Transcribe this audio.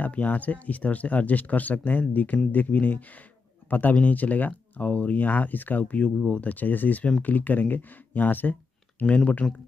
आप यहाँ से इस तरह से एडजस्ट कर सकते हैं, दिख भी नहीं, पता भी नहीं चलेगा। और यहाँ इसका उपयोग भी बहुत अच्छा है। जैसे इस पर हम क्लिक करेंगे, यहाँ से मेनू बटन।